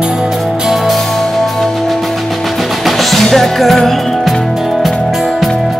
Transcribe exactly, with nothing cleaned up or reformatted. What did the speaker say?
See that girl?